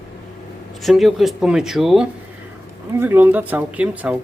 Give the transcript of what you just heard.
Sprzęgiełko jest po myciu. Wygląda całkiem, całkiem.